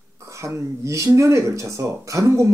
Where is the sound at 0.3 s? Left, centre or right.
Right.